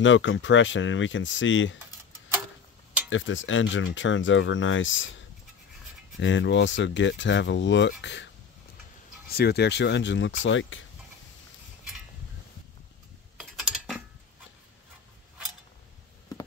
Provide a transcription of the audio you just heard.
No compression, and we can see if this engine turns over nice. And we'll also get to have a look, see what the actual engine looks like.